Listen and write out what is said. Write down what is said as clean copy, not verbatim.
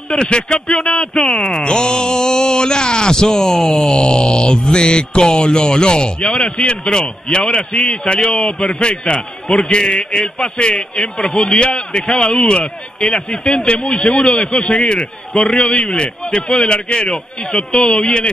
Wanderers es campeonato. Golazo de Cololó. Y ahora sí entró, y ahora sí salió perfecta, porque el pase en profundidad dejaba dudas. El asistente muy seguro dejó seguir, corrió Dible, se fue del arquero, hizo todo bien.